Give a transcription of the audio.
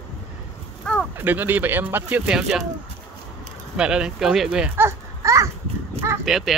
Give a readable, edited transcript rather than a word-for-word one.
Đừng có đi vậy, em bắt chiếc theo chưa? Mẹ đây, go here, go here. Té té.